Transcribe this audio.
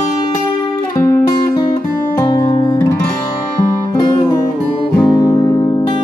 (no speech)